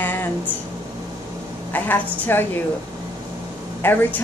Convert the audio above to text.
And I have to tell you, every